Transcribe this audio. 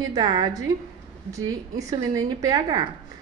Unidade de insulina NPH.